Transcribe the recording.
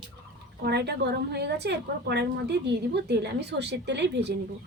কড়াইটা গরম হয়ে গেছে, এরপর কড়াইয়ের মধ্যে দিয়ে দিব তেল। আমি সর্ষের তেলেই ভেজে নেব।